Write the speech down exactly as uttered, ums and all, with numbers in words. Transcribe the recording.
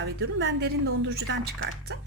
Ediyorum. Ben derin dondurucudan çıkarttım.